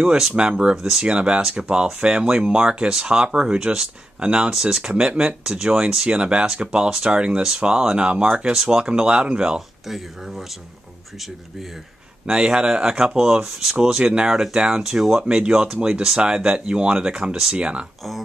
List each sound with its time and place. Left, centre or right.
0.4 s speech: centre
4.2 s speech: right
4.5 s speech: centre
12.3 s speech: centre
15.2 s speech: centre